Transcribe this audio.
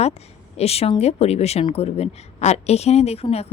এর সঙ্গে পরিবেশন করবেন। আর এখানে দেখুন এখন।